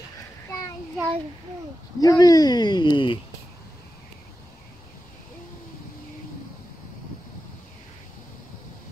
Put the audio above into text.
Yippie!